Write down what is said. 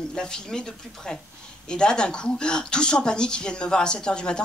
La filmer de plus près. Et là, d'un coup, tous en panique, ils viennent me voir à 7h du matin.